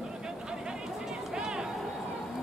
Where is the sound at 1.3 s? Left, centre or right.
Centre.